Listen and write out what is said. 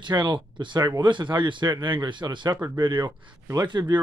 Channel to say, well, this is how you say it in English on a separate video, and let your viewers.